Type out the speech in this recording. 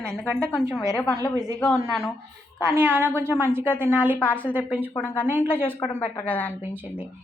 ఎందుకంటే కొంచెం వేరే పనిలో బిజీగా ఉన్నాను. కానీ అయినా కొంచెం మంచిగా తినాలి, పార్సల్ తెప్పించుకోవడం కన్నా ఇంట్లో చేసుకోవడం బెటర్ కదా అనిపించింది.